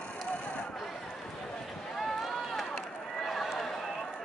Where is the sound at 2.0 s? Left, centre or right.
Centre.